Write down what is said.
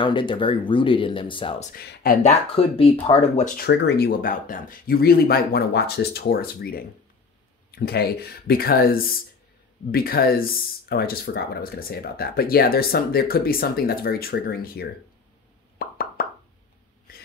They're very rooted in themselves. And that could be part of what's triggering you about them. You really might want to watch this Taurus reading, okay? Because, oh, I just forgot what I was going to say about that. But yeah, there could be something that's very triggering here.